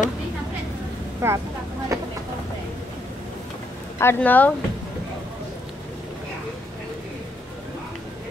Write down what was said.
Crap. I don't know.